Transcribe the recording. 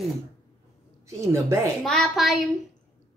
She eating the back. My opinion.